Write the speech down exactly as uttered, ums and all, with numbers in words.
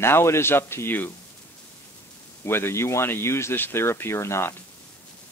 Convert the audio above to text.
Now it is up to you whether you want to use this therapy or not.